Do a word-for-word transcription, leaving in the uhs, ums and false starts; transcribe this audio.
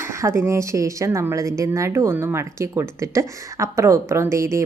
അതിന് ശേഷം നമ്മളതിന്റെ നടു ഒന്ന് മടക്കി കൊടുത്തിട്ട് അപ്പുറവും ഇപ്പുറവും ദേ.